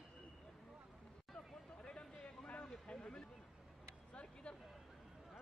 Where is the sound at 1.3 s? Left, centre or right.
Left.